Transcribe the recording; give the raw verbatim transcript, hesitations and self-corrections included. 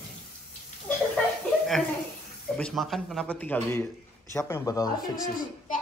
Eh, habis makan kenapa tinggal di siapa yang bakal fix this?